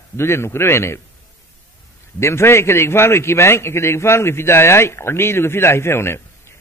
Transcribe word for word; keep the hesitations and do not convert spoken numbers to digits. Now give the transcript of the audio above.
ದುಲೆ ನುಕುರವೇನೆ. ದೆಂಫೆ ಎಕಲೇಗಫಾನುಗೆ ಕಿಬಾಯಿನ್ ಎಕಲೇಗಫಾನುಗೆ ಫಿದಾಯಾಯಿ ಅಗೀಲುಗೆ ಫಿದಾ ಹಿಫೆವುನೆ.